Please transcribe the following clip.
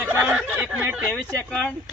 Second, 1 minute 23 second.